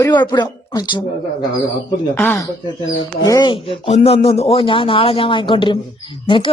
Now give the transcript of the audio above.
ഒരു കുഴപ്പമില്ല. ആ ഏയ് ഒന്ന് ഒന്ന് ഒന്ന്. ഓ, ഞാൻ നാളെ ഞാൻ വാങ്ങിക്കൊണ്ടിരും നിനക്ക്.